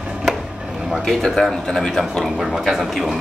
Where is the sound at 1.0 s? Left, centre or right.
Centre.